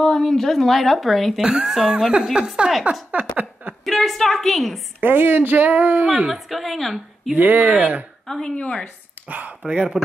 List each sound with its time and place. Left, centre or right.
0.0 s a woman's voice: centre
1.4 s speech: centre
3.8 s a woman's voice: centre
5.0 s speech: right
6.0 s speech: centre
6.3 s a woman's voice: centre
7.3 s speech: right
8.3 s speech: centre
8.5 s speech: left
9.3 s speech: right